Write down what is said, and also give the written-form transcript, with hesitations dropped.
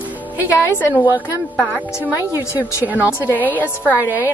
Hey guys, and welcome back to my YouTube channel. Today is Friday.